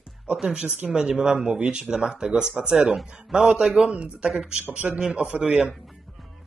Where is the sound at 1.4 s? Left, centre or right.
Right.